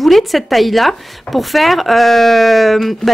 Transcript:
Voulais de cette taille-là pour faire